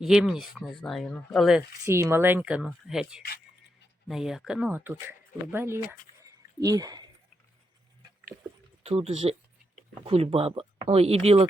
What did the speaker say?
Ємність, не знаю, ну, але всі маленька, ну, геть ніяка. Ну, а тут лобелія і тут же кульбаба. Ой, і біла.